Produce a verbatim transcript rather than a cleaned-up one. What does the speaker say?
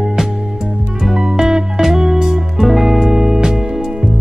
(no speech)